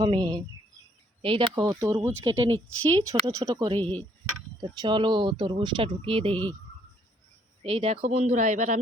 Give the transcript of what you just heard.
এই দেখো তরমুজ কেটে নিচ্ছি ছোট ছোট করে। তো চলো তরমুজটা ঢুকিয়ে দেই। এই দেখো বন্ধুরা, এবার আমি।